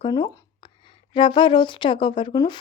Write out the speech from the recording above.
ರವೆ ರೋಸ್ಟ್ ಆಗೋವರೆಗೂ.